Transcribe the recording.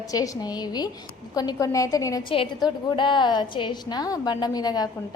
వచ్చేసినాయి ఇవి. కొన్ని కొన్ని అయితే నేను చేతితోటి కూడా చేసిన, బండ మీద కాకుండా.